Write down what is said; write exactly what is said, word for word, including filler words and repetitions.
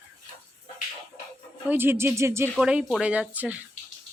ওই ঝিরঝির ঝিরঝির করেই পড়ে যাচ্ছে।